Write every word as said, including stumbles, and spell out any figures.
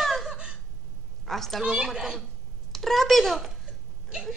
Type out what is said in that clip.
Hasta luego, maricona. ¡Rápido!